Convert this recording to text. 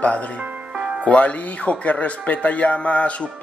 Padre, cual hijo que respeta y ama a su